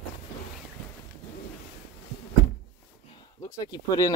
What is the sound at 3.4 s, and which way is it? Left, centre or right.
Speech, centre.